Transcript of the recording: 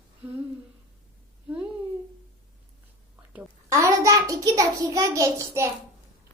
Aradan 2 dakika geçti.